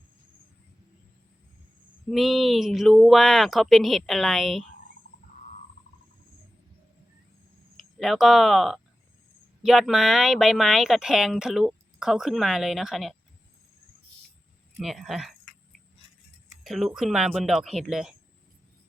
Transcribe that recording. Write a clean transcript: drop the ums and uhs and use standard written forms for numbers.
ไม่รู้ว่าเขาเป็นเห็ดอะไร แล้วก็ ยอดไม้ใบไม้ก็แทงทะลุเขาขึ้นมาเลยนะคะเนี่ย เนี่ยค่ะ ทะลุขึ้นมาบนดอกเห็ดเลย